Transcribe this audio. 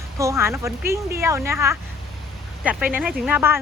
โทรหาน้ำฝนกริ้งเดียวนะคะ จัดไฟแนนซ์ให้ถึงหน้าบ้าน